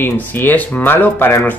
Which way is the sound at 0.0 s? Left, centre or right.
Left.